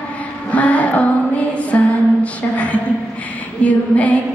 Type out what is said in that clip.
My only sunshine, you make.